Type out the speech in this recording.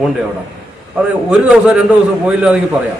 പോകണ്ടേ അവിടെ? അത് ഒരു ദിവസം 2 ദിവസം പോയില്ല എന്നെങ്കിൽ പറയാം.